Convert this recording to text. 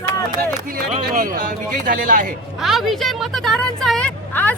मुलगा देखील या ठिकाणी विजयी झालेला आहे. हा विजय मतदारांचा आहे आज.